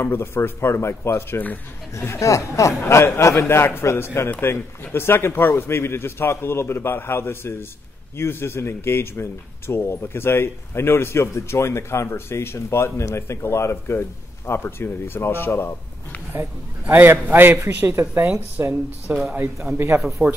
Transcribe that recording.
Remember the first part of my question. I have a knack for this kind of thing. The second part was maybe to just talk a little bit about how this is used as an engagement tool, because I noticed you have the join the conversation button, and I think a lot of good opportunities, and I'll shut up. I appreciate the thanks, and so I, on behalf of 4